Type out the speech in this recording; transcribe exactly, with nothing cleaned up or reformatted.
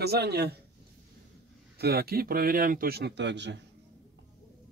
Показания. Так, и проверяем точно так же.